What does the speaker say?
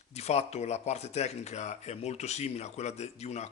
Di fatto la parte tecnica è molto simile a quella di una